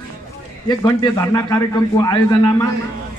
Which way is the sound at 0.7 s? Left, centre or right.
Centre.